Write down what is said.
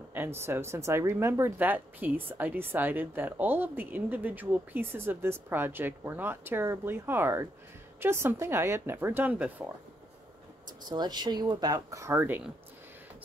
And so since I remembered that piece, I decided that all of the individual pieces of this project were not terribly hard, just something I had never done before. So let's show you about carding.